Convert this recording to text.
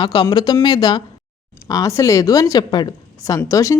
నాకు అమృతం మీద ఆశ లేదు అని చెప్పాడు. సంతోషించిన.